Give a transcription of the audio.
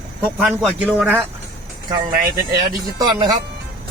6,000 กว่ากิโลนะฮะ ข้างในเป็นแอร์ดิจิตอลนะครับ